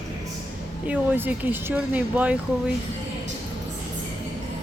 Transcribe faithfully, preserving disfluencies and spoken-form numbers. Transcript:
І ось якийсь чорний байховий.